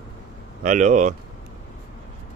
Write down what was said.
Алло.